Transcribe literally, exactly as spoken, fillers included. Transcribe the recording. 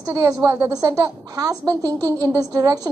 Yesterday as well, that the centre has been thinking in this direction.